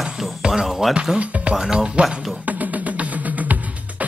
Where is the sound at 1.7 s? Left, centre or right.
Centre.